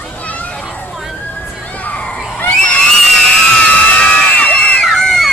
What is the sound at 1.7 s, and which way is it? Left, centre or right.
Crowd, left.